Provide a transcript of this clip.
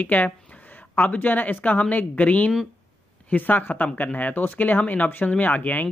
ठीक है, अब जो है ना इसका हमने ग्रीन हिस्सा ख़त्म करना है, तो उसके लिए हम इन ऑप्शंस में आगे आएंगे।